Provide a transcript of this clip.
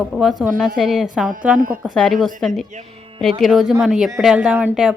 ఉపవాసం ఉన్నా సరే సంవత్సరానికి ఒక్కసారి వస్తుంది. ప్రతిరోజు మనం ఎప్పుడు వెళ్దామంటే.